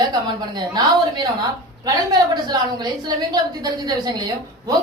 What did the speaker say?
Comment பண்ணுங்க. நான் ஒரு மீனவனா கடல் மேலப்பட்ட சில அனுபவங்களையும் சில மீன்களை பத்தி தெரிஞ்சுக்கிட்ட விஷயங்களையும்.